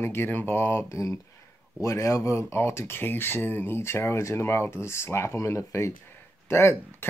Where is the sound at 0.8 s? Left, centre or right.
Left.